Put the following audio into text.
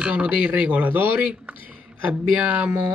Sono dei regolatori, abbiamo.